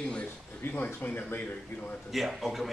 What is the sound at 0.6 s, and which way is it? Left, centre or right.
Speech, left.